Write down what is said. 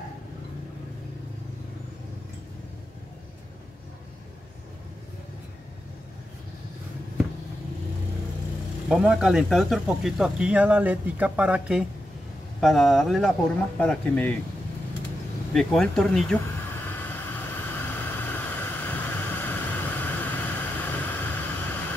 Vamos a calentar otro poquito aquí a la alética para darle la forma, para que me coja el tornillo.